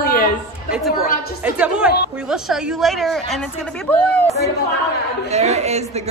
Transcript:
Is. It's a boy. It's a boy. We will show you later, and it's gonna be a boy. There is the